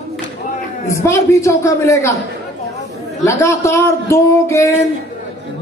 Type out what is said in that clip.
इस बार भी चौका मिलेगा। लगातार दो गेंद।